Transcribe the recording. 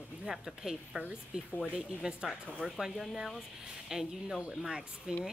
You have to pay first before they even start to work on your nails. And you know, with my experience,